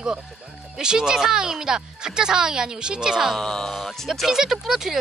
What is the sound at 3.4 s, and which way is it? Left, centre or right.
Speech, centre.